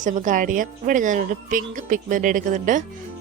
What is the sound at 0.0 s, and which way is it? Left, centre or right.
A woman's voice, right.